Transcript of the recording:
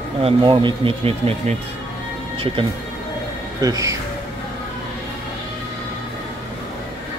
And more meat, meat, meat, meat, meat. Chicken, fish.